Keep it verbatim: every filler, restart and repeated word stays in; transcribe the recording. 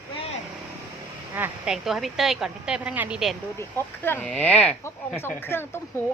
อ่ะแต่งตัวให้พี่เต้ยก่อนพี่เต้ยพนักงานดีเด่นดูดิครบเครื่อง แหม ครบองค์ทรงเครื่องตุ้มหู